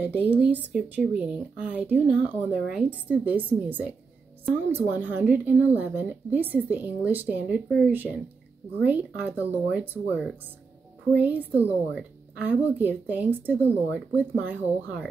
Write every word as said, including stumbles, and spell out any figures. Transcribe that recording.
Daily Scripture Reading. I do not own the rights to this music. Psalms one hundred eleven, this is the English Standard Version. Great are the Lord's works. Praise the Lord. I will give thanks to the Lord with my whole heart.